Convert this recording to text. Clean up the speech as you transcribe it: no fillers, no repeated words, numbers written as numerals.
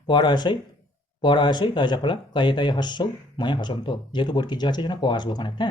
পরায়সই পরায়সই তয় জফলা কয়ে তয় হস্যৌ ময়ে হসন্ত, যেহেতু বর্গীয় আছে যেন ক আসবো ওখানে, হ্যাঁ।